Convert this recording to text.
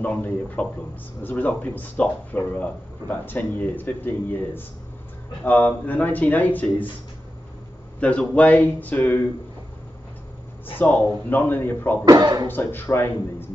Nonlinear problems. As a result, people stopped for about 10 years, 15 years. In the 1980s, there was a way to solve nonlinear problems and also train these.